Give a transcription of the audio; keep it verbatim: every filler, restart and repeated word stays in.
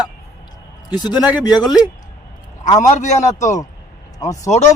কিছুদিন আগে বিয়ে করলি? আমার বিয়া না তো, আমার ছোট।